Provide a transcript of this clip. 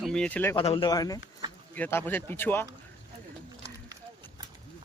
মেয়ে ছেলে কথা বলতে পারেনি। এটা তারপর সে পিছুয়া।